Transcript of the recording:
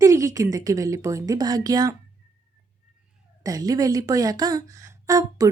తిరిగి కిందకి వెళ్ళిపోయింది భాగ్య. తల్లి వెళ్ళిపోయాక అప్పుడు.